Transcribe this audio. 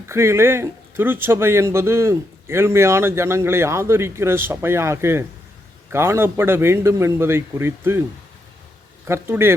வாழ்க்கையிலே திருச்சபை என்பது ஏழ்மையான ஜனங்களை ஆதரிக்கிற சபையாக காணப்பட வேண்டும் என்பதை குறித்து கர்த்தருடைய.